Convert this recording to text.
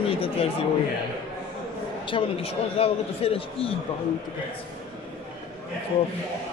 Könnyített verzió. Csávónak is az rávágott a félre, és így bájult a geci. Szóval.